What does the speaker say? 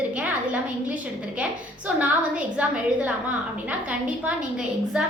அது இல்லாமல் இங்கிலீஷ் எடுத்திருக்கேன். ஸோ நான் வந்து எக்ஸாம் எழுதலாமா அப்படின்னா கண்டிப்பாக நீங்கள் எக்ஸாம்